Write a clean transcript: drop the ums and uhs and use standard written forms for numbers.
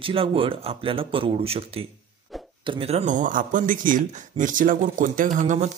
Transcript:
लागवड आपल्याला परवडू शकते. तर मित्रांनो, आपण देखील मिरची लागवड कोणत्या हंगामात